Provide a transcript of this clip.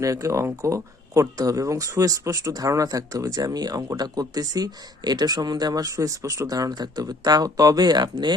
আপনাকে অঙ্ক করতে হবে এবং সুস্পষ্ট ধারণা থাকতে হবে যে আমি অঙ্কটা করতেছি, এটা সম্বন্ধে আমার সুস্পষ্ট ধারণা থাকতে হবে, তবে আপনি।